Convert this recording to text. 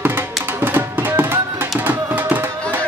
(no speech)